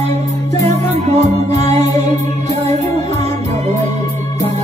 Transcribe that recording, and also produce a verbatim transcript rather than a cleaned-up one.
Sẽ có một ngày trời vũ Hà Nội.